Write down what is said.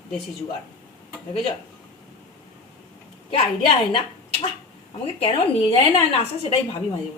দেশি জুগাড়, দেখেছ কি আইডিয়া হয় না? আমাকে কেন নিয়ে যায় না নাসা, সেটাই ভাবি মাঝে।